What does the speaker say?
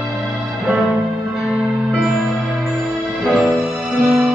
(no speech)